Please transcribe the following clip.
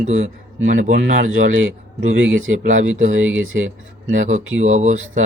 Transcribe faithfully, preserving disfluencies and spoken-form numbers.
কিন্তু মানে বন্যার জলে ডুবে গেছে, প্লাবিত হয়ে গেছে। দেখো কি অবস্থা।